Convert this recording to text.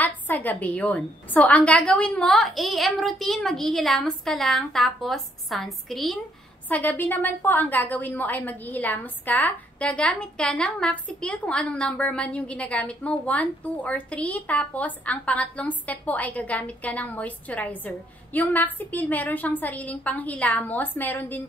At sa gabi yon. So, ang gagawin mo, AM routine, maghihilamos ka lang, tapos sunscreen. Sa gabi naman po, ang gagawin mo ay maghihilamos ka. Gagamit ka ng Maxi-Peel kung anong number man yung ginagamit mo, 1, 2, or 3. Tapos, ang pangatlong step po ay gagamit ka ng moisturizer. Yung Maxi-Peel, meron siyang sariling panghilamos. Meron din